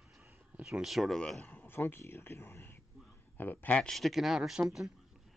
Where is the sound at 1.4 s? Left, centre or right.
Left.